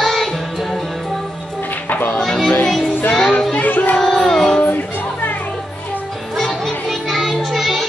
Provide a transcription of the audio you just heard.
Born and raised in South Detroit. Took the midnight train.